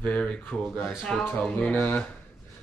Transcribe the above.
Very cool, guys. Hotel Luna.